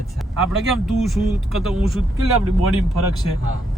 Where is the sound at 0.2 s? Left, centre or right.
Centre.